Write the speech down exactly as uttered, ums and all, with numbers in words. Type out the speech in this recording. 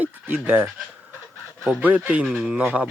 Іде. Побитий, нога.